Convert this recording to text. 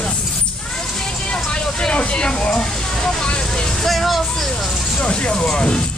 最后四盒。最后四盒。